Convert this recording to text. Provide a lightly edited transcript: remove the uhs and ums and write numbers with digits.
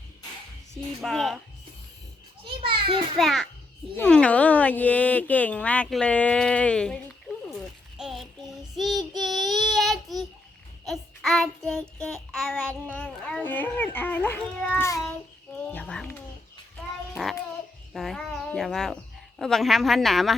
ชีบา ชิบะ โอ้เย่เก่งมากเลย Very good. A B C D E F G H I J K L M N O เอ๊ะอายแล้ว P R S T อย่าว่า U V ไปอย่าว่าว่าบางห้ามหันหนามา